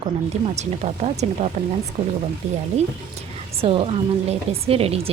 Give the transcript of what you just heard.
ఉంది మా చిన్న పాప. చిన్న పాపని కానీ స్కూల్కి పంపించాలి. సో ఆమెను లేపేసి రెడీ.